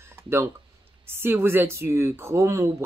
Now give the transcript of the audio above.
Donc, si vous êtes sur Chrome ou